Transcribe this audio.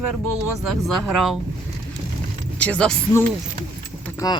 В верболозах заграв. Чи заснув. Така.